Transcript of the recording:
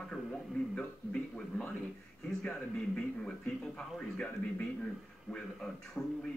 Won't be beat with money. He's got to be beaten with people power. He's got to be beaten with a truly